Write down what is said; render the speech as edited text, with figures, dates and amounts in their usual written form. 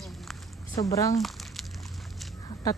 Sobrang.